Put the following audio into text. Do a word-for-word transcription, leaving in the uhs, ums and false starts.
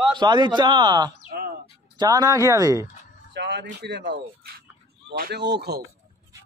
सादी चाह चाह ना किया वे चाह नहीं पी लेंदा वो। वो आदे ओ खाओ।